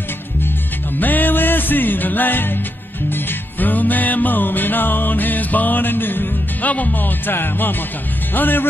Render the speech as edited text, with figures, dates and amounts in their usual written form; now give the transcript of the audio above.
A man will see the light. From that moment on, he's born anew. Oh, one more time, one more time. On every